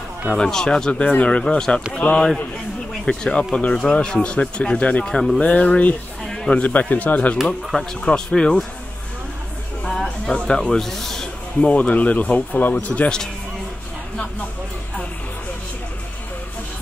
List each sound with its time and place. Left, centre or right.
0.4 s speech: centre
5.1 s speech: centre
5.4 s speech: left
6.2 s a sound: centre
6.5 s speech: left
10.2 s speech: centre
11.6 s speech: left